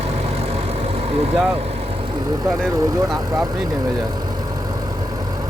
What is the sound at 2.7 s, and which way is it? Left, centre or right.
Speech, right.